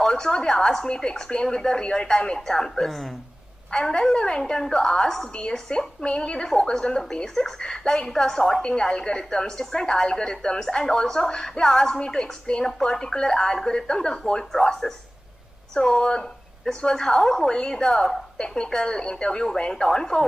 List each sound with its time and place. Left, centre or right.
0.0 s a woman's voice: centre
3.7 s a woman's voice: centre
8.6 s a woman's voice: left